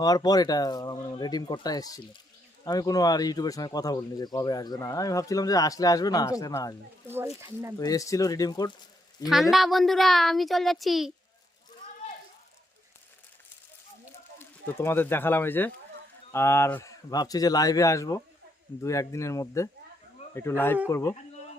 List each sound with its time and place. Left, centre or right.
0.0 s speech: centre
7.1 s speech: centre
7.8 s speech: centre
9.2 s a woman's voice: centre
14.3 s speech: centre